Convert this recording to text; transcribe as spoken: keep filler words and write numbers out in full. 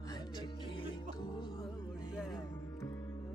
ആറ്റക്കിളി കൂവുന്നേരം.